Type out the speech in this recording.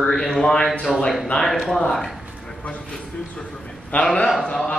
In line till like 9 o'clock. Is that a question for students or for me? I don't know. So